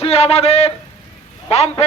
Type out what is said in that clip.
আমাদের বাম।